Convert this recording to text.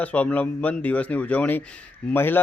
સ્વાવલંબન દિવસની ઉજવણી મહિલા.